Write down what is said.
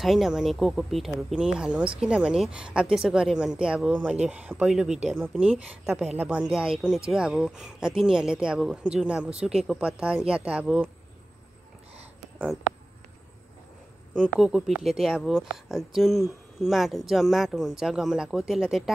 छैन भने कोकोपिटहरू पनि हाल्नुहोस्, किनभने अब त्यसो गऱ्यो भने चाहिँ अब मैले पहिलो भिडियोमा पनि तपाईहरुलाई भन्दै आएको नै छु। अब तिनीहरूले चाहिँ अब जुन अब सुकेको पत्ता या त अब कोकोपिटले चाहिँ अब जुन माटो हुन्छ गमलाको त्यसलाई चाहिँ।